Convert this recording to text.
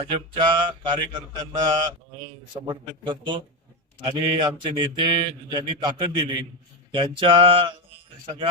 भाजपच्या कार्यकर्त्यांना समर्पित करतो आणि आमचे नेते ज्यांनी ताकद दिली त्यांच्या सगळ्या.